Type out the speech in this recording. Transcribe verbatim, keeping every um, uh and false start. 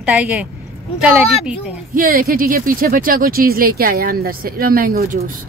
ये चलो जी पीते हैं। ये देखे जी, ये पीछे बच्चा कोई चीज लेके आया अंदर से, मैंगो जूस।